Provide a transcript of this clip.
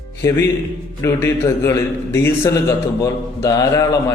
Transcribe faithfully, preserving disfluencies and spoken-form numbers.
Heavy duty ട്രക്കുകളിൽ diesel കത്തുമ്പോൾ ധാരാളമായി.